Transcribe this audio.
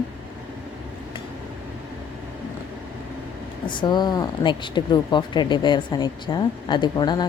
So next group of teddy bears అని ఇచ్చా. అది కూడా నాకు.